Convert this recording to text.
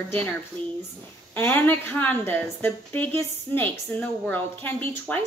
Dinner, please. Anacondas, the biggest snakes in the world, can be twice.